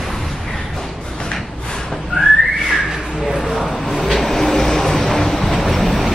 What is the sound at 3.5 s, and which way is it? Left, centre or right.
Vehicle, centre.